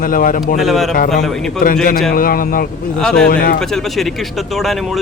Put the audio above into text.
നിലവാരം പോണ നിലവാരം ഇനിയിപ്പോ കാരണം ഇത്രയും ജനങ്ങൾ കാണുന്ന അതെ. ഇപ്പൊ ചിലപ്പോ ശരിക്കും ഇഷ്ടത്തോടെ അനുമോള്.